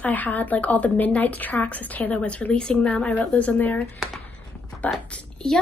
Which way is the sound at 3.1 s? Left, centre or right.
Left.